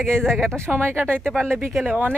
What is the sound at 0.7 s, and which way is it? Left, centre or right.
Speech, right.